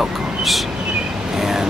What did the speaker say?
Outcomes. And